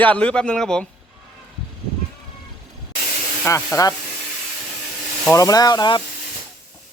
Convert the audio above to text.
ญาตลื้อแป๊บนึงนะครับผม อ่ะนะครับ ถอดออกมาแล้วนะครับ